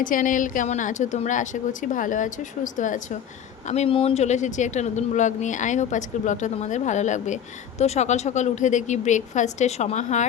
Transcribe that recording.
Channel, কেমন আছো তোমরা? আশা করছি ভালো আছো, সুস্থ আছো। আমি মন চলে এসেছি একটা নতুন ব্লগ নিয়ে। I hope আজকের ব্লগটা তোমাদের ভালো লাগবে। তো সকাল সকাল উঠে দেখি ব্রেকফাস্টের সমাহার।